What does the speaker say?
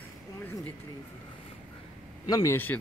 Un milion de 30. Nu mi ieșit.